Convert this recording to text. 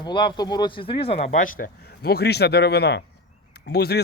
Була в тому році зрізана, бачите, двохрічна деревина. Був зрізаний.